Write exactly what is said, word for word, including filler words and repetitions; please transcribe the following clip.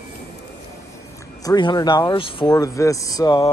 three hundred dollars for this uh,